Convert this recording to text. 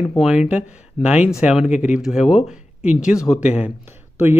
9.97 के करीब जो है वो इंचेस होते हैं। तो ये।